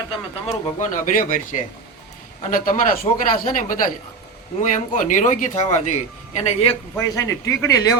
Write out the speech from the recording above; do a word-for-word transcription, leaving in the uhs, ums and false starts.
તમે તમારું ભગવાન અભરે ભરશે. અને તમારા છોકરા છે ને બધા, હું એમ કહું, નિરોગી થવા જોઈએ. એને એક પૈસાની ટીકડી લેવા.